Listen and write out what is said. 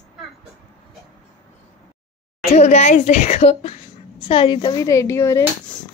तो गाइस देखो साजिद अभी रेडी हो रहे।